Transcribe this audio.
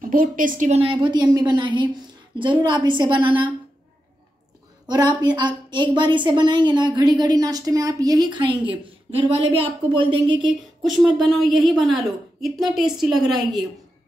बहुत टेस्टी बना है, बहुत यम्मी बना है। ज़रूर आप इसे बनाना। और आप एक बार इसे बनाएंगे ना, घड़ी घड़ी नाश्ते में आप यही खाएंगे। घर वाले भी आपको बोल देंगे कि कुछ मत बनाओ, यही बना लो, इतना टेस्टी लग रहा है ये।